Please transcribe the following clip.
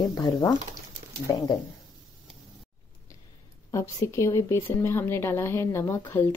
भरवा बैंगन। अब सिके हुए बेसन में हमने डाला है नमक, हल्दी।